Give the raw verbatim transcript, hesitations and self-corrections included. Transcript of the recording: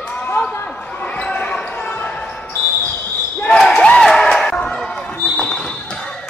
Hold on.